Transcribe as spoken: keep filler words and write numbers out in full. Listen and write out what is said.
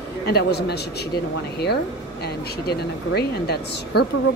And that was a message she didn't want to hear, and she didn't agree, and that's her prerogative.